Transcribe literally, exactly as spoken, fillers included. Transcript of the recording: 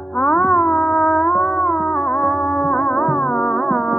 आ।